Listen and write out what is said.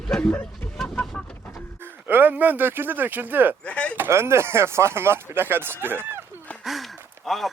Ön döküldü döküldü. Ne? Önde far var, plaka düştü. Aa.